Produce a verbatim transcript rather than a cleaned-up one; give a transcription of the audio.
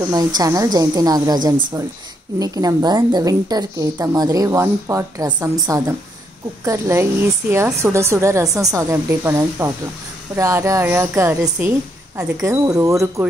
To my channel Jayanthi Nagarajan's world. இன்றைக்கி நம்ம இந்த வின்டருக்கு ஏற்ற மாதிரி ஒன் பாட் ரசம் சாதம் குக்கரில் ஈஸியாக சுட சுட ரசம் சாதம் எப்படி பண்ணணும்னு பார்க்கலாம். ஒரு அரை அழாக்கு அரிசி, அதுக்கு ஒரு ஒரு குழி.